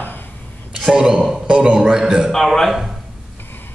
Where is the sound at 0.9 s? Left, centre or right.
Right; by 2.3 s centre.